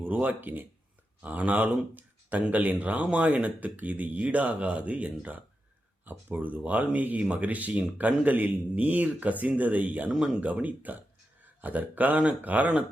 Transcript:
உருவாக்கினேன். ஆனாலும் தங்களின் இராமாயணத்துக்கு இது ஈடாகாது என்றார். அப்பொழுது வால்மீகி மகரிஷியின் கண்களில் நீர் கசிந்ததை அனுமன் கவனித்தார். அதற்கான காரணத்தை